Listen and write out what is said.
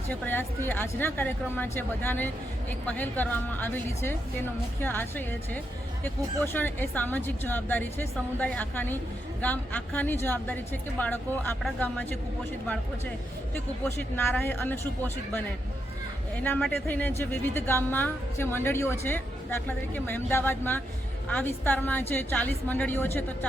જે પ્રયાસથી આજના કાર્યક્રમમાં જે બધાને એક પહેલ કરવામાં આવેલી છે, તેનો મુખ્ય આશય એ છે કે કુપોષણ એ સામાજિક જવાબદારી છે. સમુદાય આખાની, ગામ આખાની જવાબદારી છે કે બાળકો, આપણા ગામમાં જે કુપોષિત બાળકો છે તે કુપોષિત ના રહે અને સુપોષિત બને. એના માટે થઈને જે વિવિધ ગામમાં જે મંડળીઓ છે, દાખલા તરીકે મહેમદાવાદમાં આ વિસ્તારમાં જે 40 મંડળીઓ છે, તો.